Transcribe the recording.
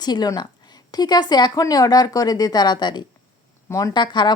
ছিল না। ঠিক আছে, এখনই অর্ডার করে দে তাড়াতাড়ি। মনটা খারাপ।